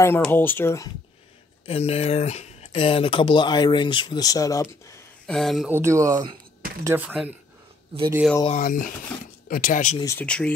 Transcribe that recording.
Hrymer holster in there, and a couple of eye rings for the setup. And we'll do a different video on attaching these to trees.